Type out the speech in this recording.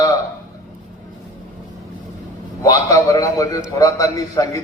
वातावरणामध्ये थोरातांनी सांगितलं.